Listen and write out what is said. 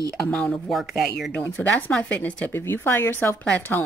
amount of work that you're doing. So that's my fitness tip. If you find yourself plateauing,